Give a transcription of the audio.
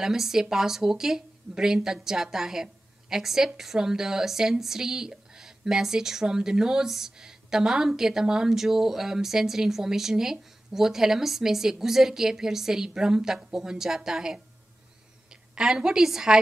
Thalamus से पास होके brain तक जाता है, except from the sensory message from the nose. तमाम के तमाम जो सेंसरी इंफॉर्मेशन है वो थैलेमस में से गुजर के फिर सेरिब्रम तक पहुंच जाता है। And what is